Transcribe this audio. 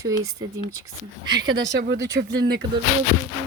Şöyle istediğim çıksın. Arkadaşlar burada çöplerin ne kadar oldu.